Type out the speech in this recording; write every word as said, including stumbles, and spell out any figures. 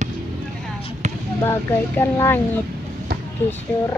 Bagaikan langit di sore.